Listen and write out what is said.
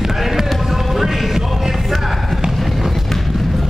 I didn't call no green. Go inside.